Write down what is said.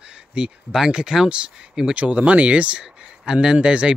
The bank accounts in which all the money is, and then there's a